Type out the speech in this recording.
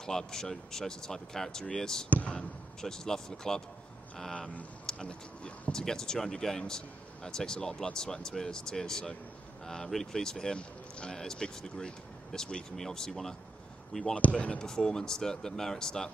Club shows the type of character he is, shows his love for the club, and to get to 200 games takes a lot of blood, sweat and tears. So really pleased for him, and it's big for the group this week. And we obviously want to put in a performance that merits that.